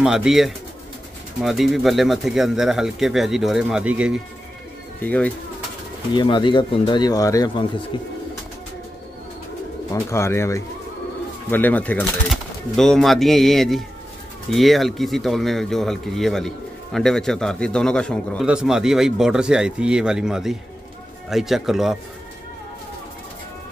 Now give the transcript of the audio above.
मादी है, मादी भी बल्ले मत्थे के अंदर है, हल्के प्याजी डोरे मादी के भी, ठीक है भाई। ये मादी का कुंदा जी, आ रहे हैं पंख, इसकी पंख आ रहे हैं भाई, बल्ले मत्थे के अंदर। दो मादियाँ ये हैं जी, ये हल्की सी टोल में जो हल्की ये वाली अंडे बच्चे उतारती है, दोनों का शौक करो। 10 मादी है भाई, बॉर्डर से आई थी ये वाली मादी, आई चेक कर लो आप।